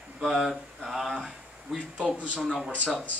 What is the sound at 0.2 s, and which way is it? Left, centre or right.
Mantra, centre.